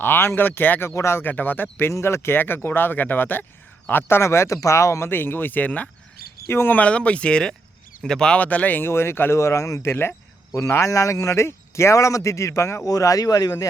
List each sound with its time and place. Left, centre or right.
0.0 s speech: left
0.9 s speech: left
1.2 s speech: left
1.9 s speech: left
6.5 s speech: left
6.7 s speech: centre
8.4 s speech: left
8.9 s speech: left
9.9 s speech: left
10.5 s speech: left